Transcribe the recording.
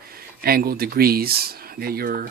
angle degrees that you're